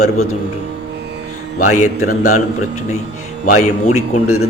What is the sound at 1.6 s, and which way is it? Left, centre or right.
Speech, left.